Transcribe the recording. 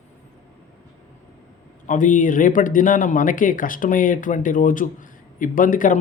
అవి రేపటి దినాన మనకే కష్టమయ్యేటువంటి రోజు, ఇబ్బందికరం.